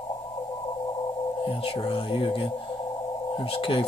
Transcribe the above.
That's your IU again. There's K.